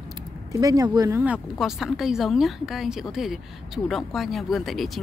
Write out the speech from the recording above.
Thì bên nhà vườn lúc nào cũng có sẵn cây giống nhá. Các anh chị có thể chủ động qua nhà vườn tại địa chỉ.